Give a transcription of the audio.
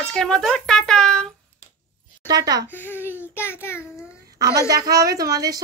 আজকের মতো tata tata, আবার দেখা হবে তোমাদের।